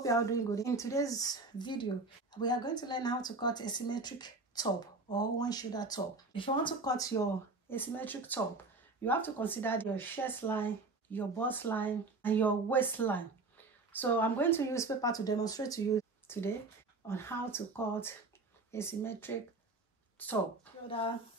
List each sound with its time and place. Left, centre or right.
0.0 s speech: centre
20.8 s speech: centre